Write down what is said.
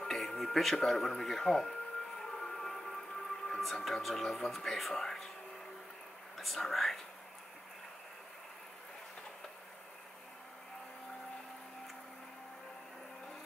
Date and we bitch about it when we get home. And sometimes our loved ones pay for it. That's not right.